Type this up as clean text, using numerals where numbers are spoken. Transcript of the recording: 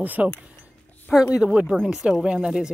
So partly the wood burning stove, and that is